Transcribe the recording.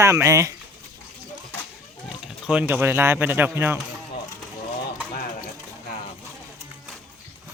ซ้ำแอ คนก็บ่ได้หลายปานใดดอกพี่น้อง มาแล้วก็ถาม